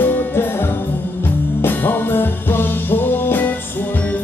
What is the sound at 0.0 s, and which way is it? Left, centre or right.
Music, left.